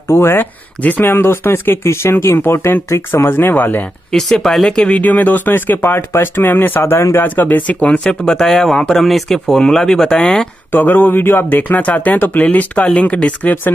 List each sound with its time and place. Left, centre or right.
0.1 s speech: left
4.1 s speech: centre; by 7.0 s left
7.0 s speech: left
7.2 s speech: left
8.2 s speech: centre
10.7 s speech: left